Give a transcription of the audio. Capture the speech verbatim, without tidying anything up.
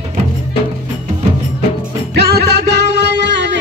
गाउँ त गाउँमा।